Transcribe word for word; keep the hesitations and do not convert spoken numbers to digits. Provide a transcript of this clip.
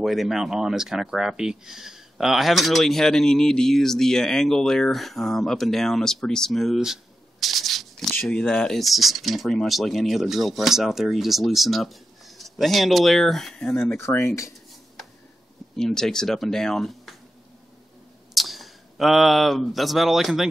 Way they mount on is kind of crappy. Uh, I haven't really had any need to use the uh, angle there. Um, up and down is pretty smooth. I can show you that. It's just you know, pretty much like any other drill press out there. You just loosen up the handle there, and then the crank, you know, takes it up and down. Uh, that's about all I can think.